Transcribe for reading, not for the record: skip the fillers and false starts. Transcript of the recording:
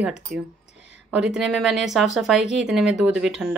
हटती हूँ। और इतने में मैंने साफ़ सफाई की, इतने में दूध भी ठंडा।